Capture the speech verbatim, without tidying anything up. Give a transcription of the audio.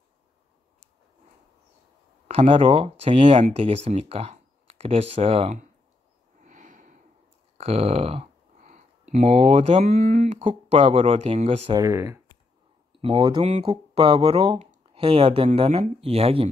하나로 정해야 안 되겠습니까? 그래서 그 모든 국밥으로 된 것을 모든 국밥으로 해야 된다는 이야기입니다.